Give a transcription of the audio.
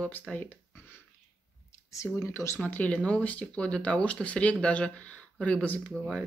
Обстоит. Сегодня тоже смотрели новости, вплоть до того, что с рек даже рыбы заплывают.